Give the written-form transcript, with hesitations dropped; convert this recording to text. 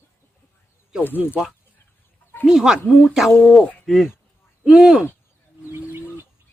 เจ้าหูบ่มีหอดหมูเจ้า พี่ อือ